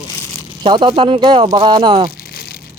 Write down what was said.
Shoutout na rin kayo, baka ano.